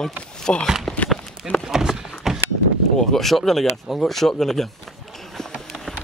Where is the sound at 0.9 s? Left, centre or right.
Centre.